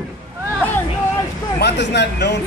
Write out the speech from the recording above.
Manta's not known.